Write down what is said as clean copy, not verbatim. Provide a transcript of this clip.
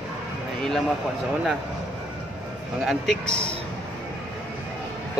May ilang mga kuan sa una. Mga antiques.